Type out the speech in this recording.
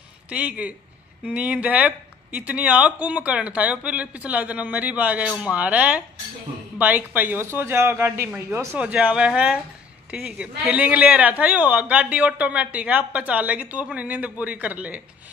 ठीक है, नींद है इतनी आ, कुंभकर्ण था यो पहले पिछला जन्म मरी बाग है, यो मारे बाइक पे यो सो जावे, गाड़ी में यो सो जावे है। ठीक है, फीलिंग ले रहा था यो, गाड़ी ऑटोमेटिक है, आप चलेगी, तू अपनी नींद पूरी कर ले।